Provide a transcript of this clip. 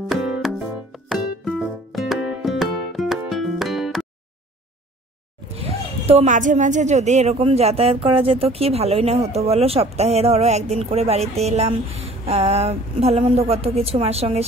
তো মাঝে মাঝে যদি এরকম যাতায়াত করা যেত কি ভালোই না হতো বলো। সপ্তাহে ধরো একদিন করে বাড়িতে এলাম, ভালো মন্দ কত কিছু মার সঙ্গে।